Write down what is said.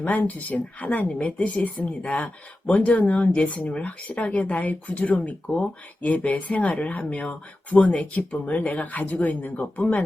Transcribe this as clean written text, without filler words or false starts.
주신 하나님의 뜻이 있습니다. 먼저는 예수님을 확실하게 나의 구주로 믿고 예배 생활을 하며 구원의 기쁨을 내가 가지고 있는 것뿐만